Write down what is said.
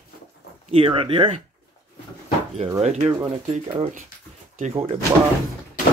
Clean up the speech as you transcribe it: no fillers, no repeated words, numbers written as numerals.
Here, right there. Yeah, right here, we're gonna take out the bath.